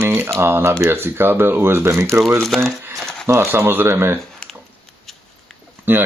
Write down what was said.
A nabíjací kábel USB, micro USB. No a samozrejme.